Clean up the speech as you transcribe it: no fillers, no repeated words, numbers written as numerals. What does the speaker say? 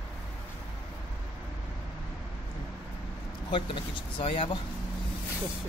Hagytam egy kicsit az aljába.